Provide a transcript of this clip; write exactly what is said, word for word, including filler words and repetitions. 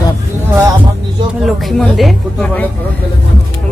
লক্ষী মন্দিৰ মানে।